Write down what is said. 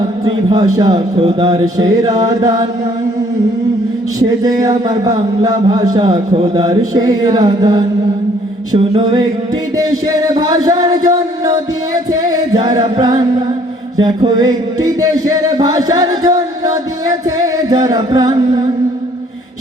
মাতৃভাষা খোদার সেরা দান, সে যে আমার বাংলা ভাষা খোদার সেরা দান। শোনো, একটি দেশের ভাষার জন্য দিয়েছে যারা প্রাণ, দেখো একটি দেশের ভাষার জন্য দিয়েছে যারা প্রাণ।